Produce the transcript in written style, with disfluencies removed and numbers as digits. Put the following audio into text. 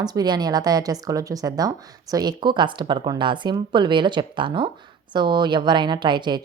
Prawns biryani ఎలా తయారు చేసుకోవాలో చూసేద్దాం. సో ఎక్కువ కష్టపడకుండా సింపుల్ వేలో చెప్తాను. సో ఎవరైనా ట్రై చేయొచ్చు.